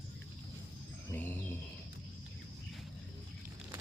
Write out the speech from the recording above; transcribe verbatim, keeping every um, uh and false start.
นี่